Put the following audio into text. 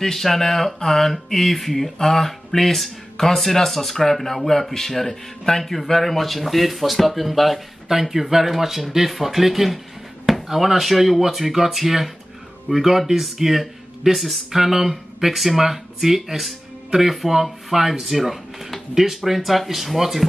This channel, and if you are, please consider subscribing. I will appreciate it. Thank you very much indeed for stopping by. Thank you very much indeed for clicking. I want to show you what we got here. We got this gear. This is Canon Pixma TX3450. This printer is multi.